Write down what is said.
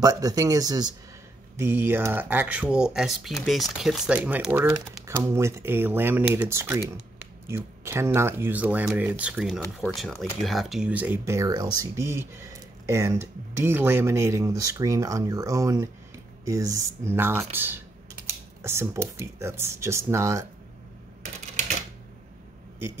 But the thing is the actual SP-based kits that you might order come with a laminated screen. You cannot use the laminated screen, unfortunately. You have to use a bare LCD, and delaminating the screen on your own is not a simple feat. That's just not...